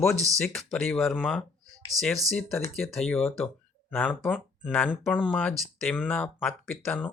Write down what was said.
કંબોજ શીખ પરિવારમાં શેરસિંહ તરીકે થયો હતો. નાનપણમાં જ તેમના માતાપિતાનું.